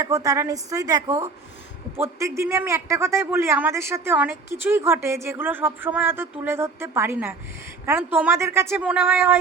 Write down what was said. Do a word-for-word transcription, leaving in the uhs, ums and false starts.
দেখো তারা নিশ্চয়ই দেখো। প্রত্যেক দিনই আমি একটা কথাই বলি, আমাদের সাথে অনেক কিছুই ঘটে যেগুলো সব সময় হয়তো তুলে ধরতে পারি না, কারণ তোমাদের কাছে মনে হয়।